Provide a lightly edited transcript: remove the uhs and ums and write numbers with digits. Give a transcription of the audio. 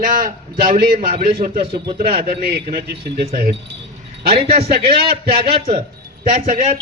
जावली महाबळेश्वरचा सुपुत्र आदरणीय एकनाथजी शिंदे साहेब आणि त्या सगळ्या त्यागाचं, त्या सगळ्या.